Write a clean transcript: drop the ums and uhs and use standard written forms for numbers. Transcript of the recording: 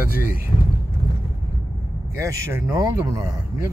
Gələcəyik. Qəşəng, nə oldu buna? Niyə?